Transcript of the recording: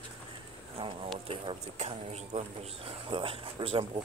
I don't know what they are, but they kind of resemble.